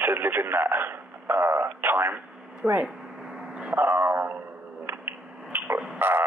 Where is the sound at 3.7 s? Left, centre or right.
Right.